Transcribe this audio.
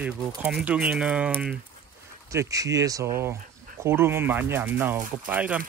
그리고 검둥이는 이제 귀에서 고름은 많이 안 나오고 빨간